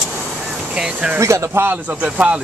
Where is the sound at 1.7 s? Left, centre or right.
Right.